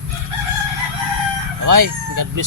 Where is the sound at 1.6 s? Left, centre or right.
Right.